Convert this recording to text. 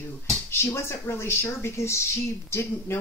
She wasn't really sure because she didn't know.